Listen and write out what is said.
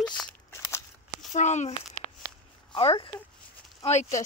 From ARK, like the